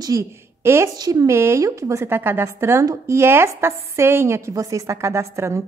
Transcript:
Este e-mail que você está cadastrando e esta senha que você está cadastrando.